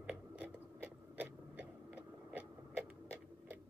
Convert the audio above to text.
(no speech)